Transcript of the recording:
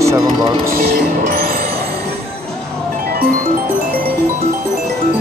$7.